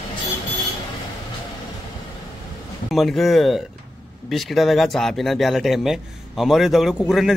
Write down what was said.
मन को बिस्किट लगा चाय पीना ब्याला टाइम में। हमारे दगड़ियों कुकुरन ने।